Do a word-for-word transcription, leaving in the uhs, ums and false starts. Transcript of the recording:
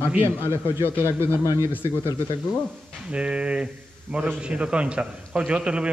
A wiem, ale chodzi o to, jakby normalnie wystygło, też by tak było? Yy, może być nie do końca. Chodzi o to, żeby